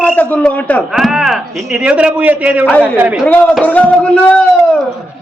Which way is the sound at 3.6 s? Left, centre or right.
Left.